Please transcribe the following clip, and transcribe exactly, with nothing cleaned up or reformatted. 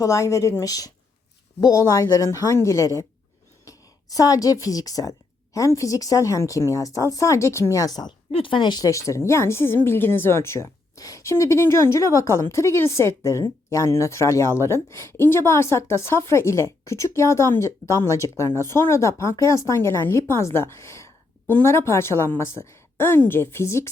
Olay verilmiş. Bu olayların hangileri sadece fiziksel, hem fiziksel hem kimyasal, sadece kimyasal. Lütfen eşleştirin. Yani sizin bilginizi ölçüyor. Şimdi birinci öncüle bakalım. Trigliseritlerin, yani nötral yağların ince bağırsakta safra ile küçük yağ damlacıklarına, sonra da pankreastan gelen lipazla bunlara parçalanması. Önce fiziksel.